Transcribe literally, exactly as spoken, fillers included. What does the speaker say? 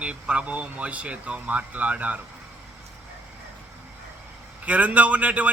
ప్రభువు మోషేతో మాట్లాడారు. క్రింద ఉన్నటువంటి.